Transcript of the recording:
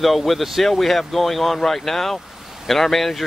Though with the sale we have going on right now, and our manager